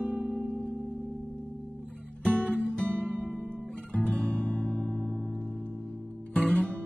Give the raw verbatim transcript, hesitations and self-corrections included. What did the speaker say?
(no speech)